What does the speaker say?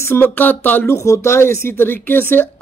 इस्म का ताल्लुक होता है, इसी तरीके से।